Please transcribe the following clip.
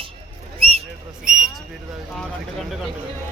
ഒരേ ഡ്രസ്സിൽ കുറച്ച് പേര്.